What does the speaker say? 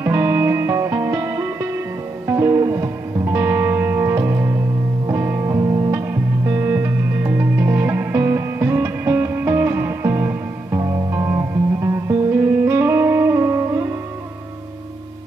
(no speech)